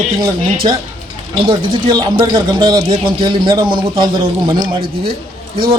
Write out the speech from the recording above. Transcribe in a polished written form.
ತಿಂಗಳ ಮುಂಚೆ ಒಂದು ಡಿಜಿಟಲ್ ಅಂಬೇಡ್ಕರ್ ಗ್ರಂಥಾಲಯ ಬೇಕು ಅಂತೇಳಿ ಮೇಡಮ್ ಮನಗೂ ತಹಸೀಲ್ದಾರ್ವರೆಗೂ ಮನವಿ ಮಾಡಿದ್ದೀವಿ. ಇದುವರೆಗೂ.